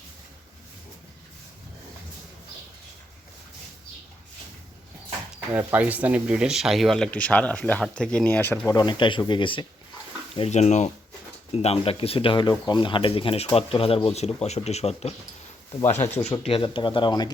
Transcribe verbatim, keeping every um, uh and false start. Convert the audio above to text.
পাকিস্তানি ব্রিডের শাহিওয়াল একটি সার, আসলে হাট থেকে নিয়ে আসার পরে অনেকটাই শুকিয়ে গেছে, এর জন্য দামটা কিছুটা হলেও কম। হাটে যেখানে সোয়াত্তর হাজার বলছিল, পঁয়ষট্টি সোয়াত্তর, তো বাসায় চৌষট্টি হাজার টাকা তারা অনেক।